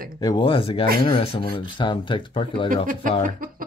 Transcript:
It was. It got interesting when it was time to take the percolator off the fire.